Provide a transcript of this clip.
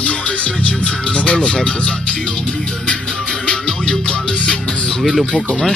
Mejor lo saco. Vamos a subirle un poco más.